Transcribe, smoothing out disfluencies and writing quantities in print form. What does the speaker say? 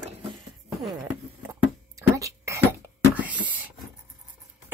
Let's cut.